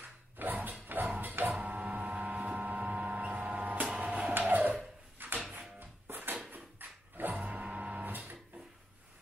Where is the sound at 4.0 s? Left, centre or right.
Right.